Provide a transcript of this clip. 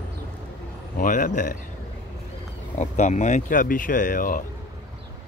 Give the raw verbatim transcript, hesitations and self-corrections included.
Olha bem. Olha o tamanho que a bicha é, ó.